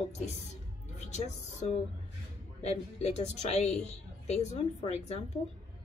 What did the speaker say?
Of these features. So let us try this one, for example.